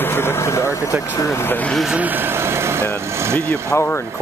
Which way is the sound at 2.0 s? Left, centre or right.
Right.